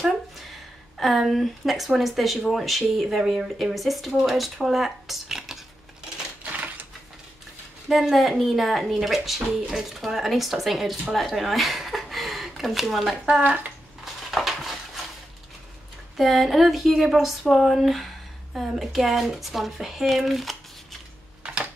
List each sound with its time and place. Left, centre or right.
0.9 s speech: centre
6.4 s typewriter: right
7.9 s speech: centre
14.3 s a sound: centre
16.2 s speech: centre